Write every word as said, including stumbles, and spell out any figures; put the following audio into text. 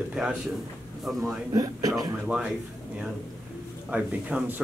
A passion of mine throughout my life, and I've become